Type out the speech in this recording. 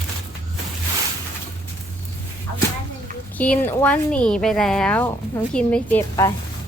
เอามา คินอ้วนหนีไปแล้ว น้องคินไปเก็บไป